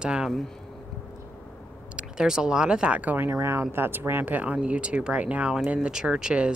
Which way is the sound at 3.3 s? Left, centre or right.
Right.